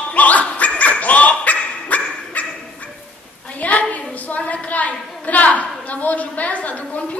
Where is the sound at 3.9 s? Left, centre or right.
Left.